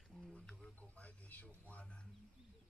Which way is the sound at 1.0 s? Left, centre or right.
Left.